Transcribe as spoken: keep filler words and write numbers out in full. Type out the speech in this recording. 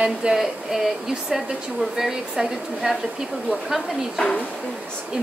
And uh, uh, you said that you were very excited to have the people who accompanied you Yes. in.